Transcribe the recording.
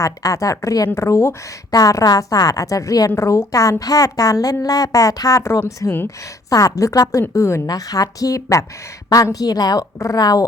อาจจะเรียนรู้ดาราศาสตร์ อาจจะเรียนรู้การแพทย์การเล่นแร่แปรธาตุรวมถึงศาสตร์ลึกลับอื่นๆนะคะ ที่แบบบางทีแล้วเรา